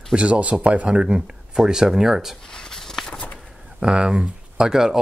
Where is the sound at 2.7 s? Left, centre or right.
Centre.